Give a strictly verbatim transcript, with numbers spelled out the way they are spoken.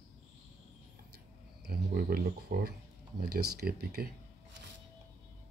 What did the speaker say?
Then we will look for Magisk A P K.